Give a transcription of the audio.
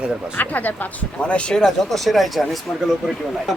8500। 8500 টাকা। মানে সেরা, যত সেরাই চান, স্মার্ট উপরে কেউ নাই।